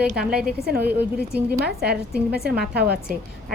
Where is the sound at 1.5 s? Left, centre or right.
Right.